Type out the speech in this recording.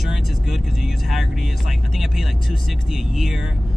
Insurance is good because you use Hagerty. It's like, I think I pay like $260 a year.